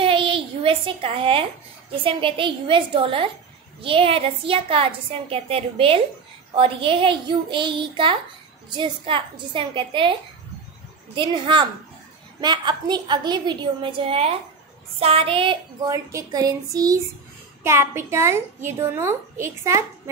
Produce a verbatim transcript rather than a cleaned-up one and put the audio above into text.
है ये यूएसए का है जिसे हम कहते हैं यूएस डॉलर। ये है रसिया का जिसे हम कहते हैं रुबेल, और ये है यूएई का जिसका जिसे हम कहते हैं दिरहम। मैं अपनी अगली वीडियो में जो है सारे वर्ल्ड के करेंसीज, कैपिटल, ये दोनों एक साथ।